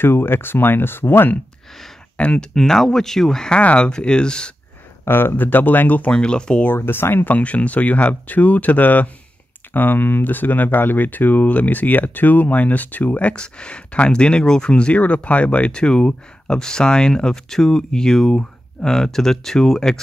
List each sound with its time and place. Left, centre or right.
0.0 s speech: left
2.1 s speech: left
2.5 s speech: centre
5.0 s speech: left
6.1 s speech: centre
6.8 s speech: left
7.2 s speech: left; by 20.0 s centre